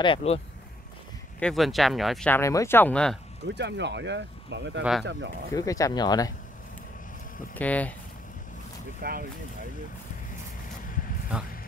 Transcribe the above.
Đẹp luôn. Cái vườn tràm nhỏ, tràm này mới trồng à. Cứ tràm nhỏ nhá, bảo người ta cứ tràm nhỏ. Cứ cái tràm nhỏ này. Ok. Cao thì nhìn thấy. Rồi.